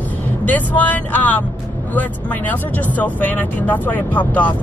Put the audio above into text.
This one, my nails are just so thin. I think that's why it popped off.